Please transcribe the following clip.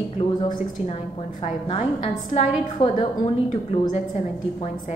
Close of 69.59 and slided further only to close at 70.7.